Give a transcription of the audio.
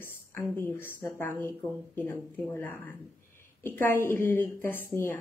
Ang Diyos na tangi kong pinagtiwalaan. Ika'y ililigtas niya.